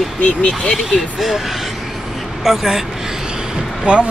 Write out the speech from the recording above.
Me Eddie here before. Okay. Well, I'm